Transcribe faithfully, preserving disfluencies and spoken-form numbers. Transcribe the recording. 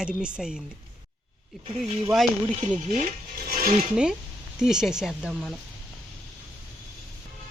అది మిస్ అయ్యింది. ఇప్పుడు ఈ వాయి ఉడికినవి, వీటిని తీసేసేద్దాం మనం.